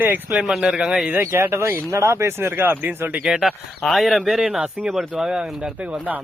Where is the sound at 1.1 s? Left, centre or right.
Right.